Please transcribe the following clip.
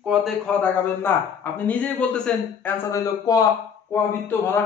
কতে খ দাগাবেন না। আপনি নিজেই বলতেছেন অ্যান্সার হলো ক, ক বৃত্ত ভরাট।